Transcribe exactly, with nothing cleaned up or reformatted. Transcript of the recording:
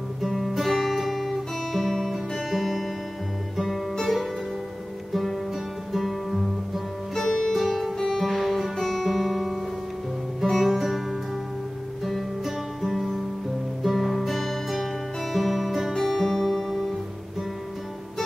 (no speech)